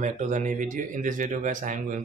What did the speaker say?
Back to the new video. In this video guys, I am going